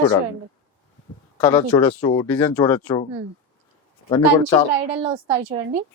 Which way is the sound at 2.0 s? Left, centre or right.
Centre.